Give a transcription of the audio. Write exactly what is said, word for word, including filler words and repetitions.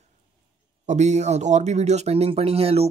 अभी और भी वीडियोस पेंडिंग पड़ी हैं लो।